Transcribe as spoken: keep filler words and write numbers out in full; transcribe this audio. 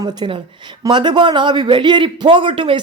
நாமத்தினால் மதுபான ஆவி வெளியேறி போகட்டும்.